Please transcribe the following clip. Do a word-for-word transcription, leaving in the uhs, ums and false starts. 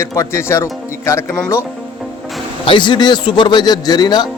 ఏర్పాటు చేశారు. ఈ కార్యక్రమంలో ఐసిడిఎస్ సూపర్వైజర్ జరీనా.